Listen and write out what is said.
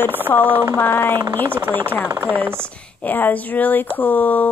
Follow my Musically account because it has really cool